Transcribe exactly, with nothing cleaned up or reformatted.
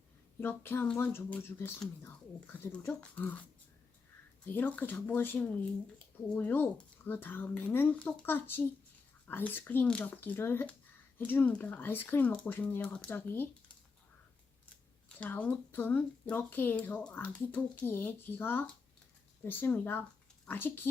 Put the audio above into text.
이렇게 한번 접어주겠습니다. 오, 그대로죠? 어. 이렇게 접으시고요. 그 다음에는 똑같이 아이스크림 접기를 해줍니다. 아이스크림 먹고 싶네요, 갑자기. 자, 아무튼 이렇게 해서 아기 토끼의 귀가 됐습니다. 아직 귀